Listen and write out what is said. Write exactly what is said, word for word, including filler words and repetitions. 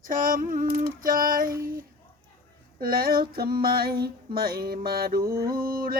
ช้ำใจ แล้วทำไมไม่มาดูแล